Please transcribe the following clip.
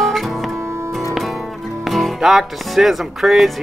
Doctor says I'm crazy.